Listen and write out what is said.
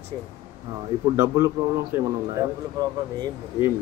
ఇప్పుడు డబ్బుల ప్రాబ్లమ్స్ ఏమైనా ఉన్నాయా? డబ్బుల ప్రాబ్లం ఏం లేదు. ఏం.